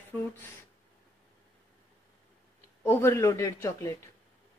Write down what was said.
Fruits overloaded chocolate.